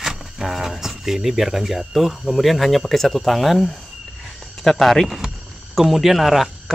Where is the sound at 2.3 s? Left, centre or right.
Centre.